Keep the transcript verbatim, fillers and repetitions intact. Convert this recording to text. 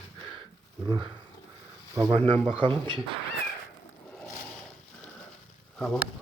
Bunu babaannem bakalım ki. Tamam.